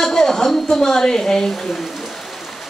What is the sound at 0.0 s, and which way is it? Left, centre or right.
A man's voice, centre.